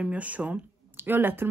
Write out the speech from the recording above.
Il mio show e ho letto il